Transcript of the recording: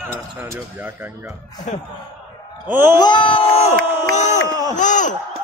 那就比较尴尬。哦！